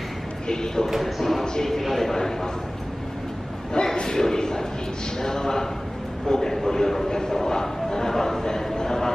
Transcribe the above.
京浜東北線田町駅まで参ります。田町より先、品川方面ご利用のお客様は7番線7番。